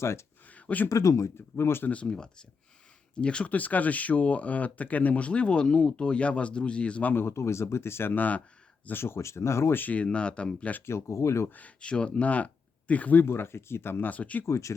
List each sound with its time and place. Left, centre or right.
0.0 s speech: left
0.4 s a sound: left
0.9 s speech: left
1.4 s speech: left
1.9 s speech: centre
7.1 s speech: left
8.9 s speech: left
9.7 s speech: left
10.8 s speech: left
11.4 s speech: left
13.2 s speech: left
14.1 s speech: left
14.4 s speech: left